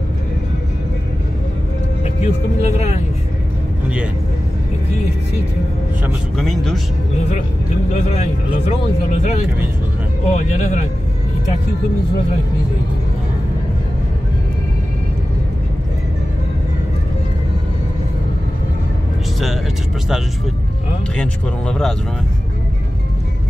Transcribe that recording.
Aqui os caminhos ladrões. Onde é? Aqui, este sítio. Chama-se o Caminho dos? Caminho dos Ladrões. Ladrões ou ladrões? Caminhos dos Ladrões. Olha, ladrões. E está aqui o Caminho dos Ladrões, por direito. Estas pastagens foi terrenos que foram lavrados, não é?